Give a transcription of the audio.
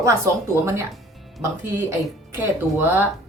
ว่าสองตัวมันเนี่ย บางทีไอ้แค่ตัว